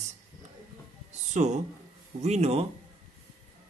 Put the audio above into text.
So we know.